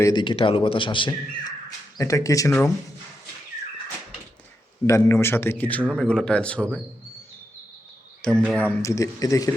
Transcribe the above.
এদিকে একটা আলো বাতাস আসে। এটা kitchen room, dining রুমের সাথে কিচেন রুম, এগুলো টাইলস হবে। তো আমরা যদি এদিকে।